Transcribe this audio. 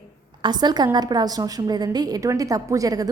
అస్సలు కంగారు పడాల్సిన అవసరం లేదండి, ఎటువంటి తప్పు జరగదు.